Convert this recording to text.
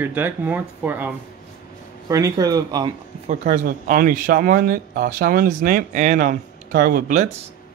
Your deck more for any card of for cards with Omni Shotmon, Shaman his name, and card with Blitz.